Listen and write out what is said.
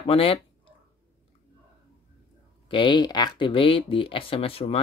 On it. Okay, activate the SMS reminder.